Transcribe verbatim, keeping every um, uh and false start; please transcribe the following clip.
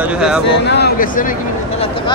जो है वो।